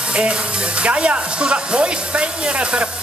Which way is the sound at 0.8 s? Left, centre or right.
Right.